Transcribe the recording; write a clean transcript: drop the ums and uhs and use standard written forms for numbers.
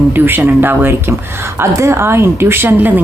Intuition ഉണ്ടാവുമായിരിക്കും. അത് ആ ഇൻറ്റ്യൂഷനിൽ.